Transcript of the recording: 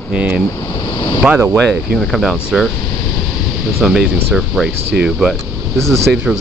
And by the way, if you want to come down and surf, there's some amazing surf breaks too, but this is the Sagefield